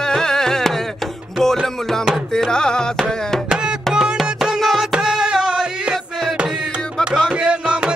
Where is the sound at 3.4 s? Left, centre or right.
Right.